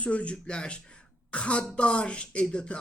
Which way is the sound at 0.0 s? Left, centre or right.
Left.